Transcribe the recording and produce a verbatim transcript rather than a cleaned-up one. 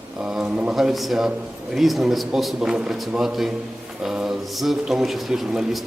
Намагаються різними способами працювати з, в тому числі, журналістами.